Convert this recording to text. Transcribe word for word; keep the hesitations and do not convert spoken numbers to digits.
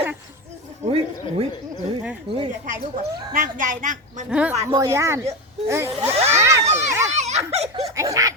อุ้ยอุ้ยอุ้ยอุ้ย เดี๋ยวถ่ายรูปก่อนนั่งยายนั่งมันหวาด โบย่าน เยอะ เอ้ย ไอ้นัท